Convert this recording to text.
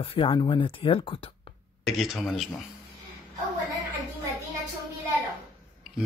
في عنونتها الكتب. لقيتهم يا نجمة. أولا عندي مدينة بلا لون.